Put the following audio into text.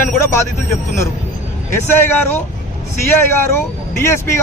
అని కూడా బాధితులు చెప్తున్నారు. ఎస్ఐ గారు, సిఐ గారు, డిఎస్పీ.